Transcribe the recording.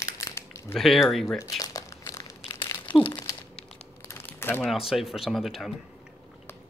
Very rich. Ooh. That one I'll save for some other time.